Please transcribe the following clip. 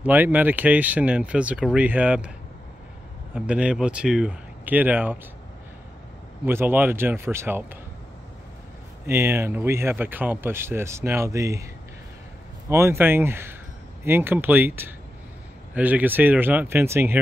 Light medication and physical rehab, I've been able to get out with a lot of Jennifer's help. And we have accomplished this. Now the only thing incomplete, as you can see, there's not fencing here.